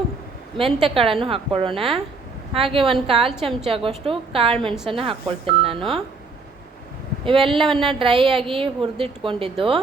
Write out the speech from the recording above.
ಮೆಂತ್ಯಕಾಳನ್ನು ಹಾಕ್ಕೊಳ್ಳೋಣ. ಹಾಗೆ ಒಂದು ಕಾಲು ಚಮಚ ಆಗುವಷ್ಟು ಕಾಳು ಮೆಣಸನ್ನು ಹಾಕ್ಕೊಳ್ತೇನೆ ನಾನು. ಇವೆಲ್ಲವನ್ನು ಡ್ರೈ ಆಗಿ ಹುರಿದಿಟ್ಕೊಂಡಿದ್ದು.